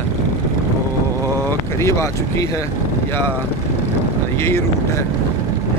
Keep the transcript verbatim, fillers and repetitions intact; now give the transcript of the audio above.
वो करीब आ चुकी है या यही रूट है।